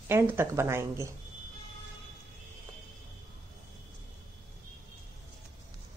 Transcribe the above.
And तक बनाएंगे।